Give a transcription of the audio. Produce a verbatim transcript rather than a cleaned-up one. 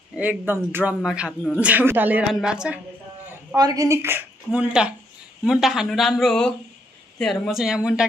एकदम ड्रममा खाट्नुहुन्छ। मुन्टा लिएर आउनु भएको छ, अर्ग्यानिक मुन्टा। मुन्टा खानु राम्रो हो, त्यही भएर म चाहिँ यहाँ मुन्टा।